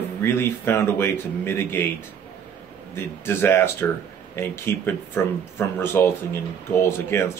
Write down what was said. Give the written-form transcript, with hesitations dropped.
Really found a way to mitigate the disaster and keep it from resulting in goals against.